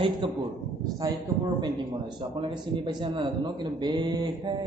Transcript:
শ্বাহিদ কাপুৰৰ পেইণ্টিং বনাইছোঁ। আপোনালোকে চিনি পাইছে নে নাজানো, কিন্তু।